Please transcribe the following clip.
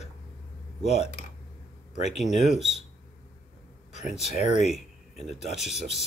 What? Breaking news. Prince Harry and the Duchess of